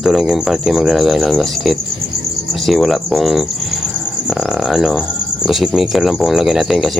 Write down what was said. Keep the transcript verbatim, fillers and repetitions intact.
Ito lang yung parte maglalagay ng gasket kasi wala pong uh, ano, gasket maker lang po ang lagay natin kasi.